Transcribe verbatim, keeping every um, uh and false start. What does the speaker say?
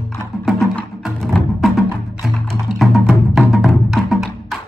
(no speech)